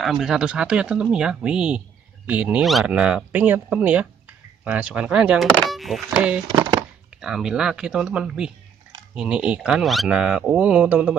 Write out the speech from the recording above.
Ambil satu-satu ya teman-teman ya. Wih, ini warna pink ya teman-teman ya. Masukkan keranjang. Oke, kita ambil lagi teman-teman. Wih, ini ikan warna ungu teman-teman.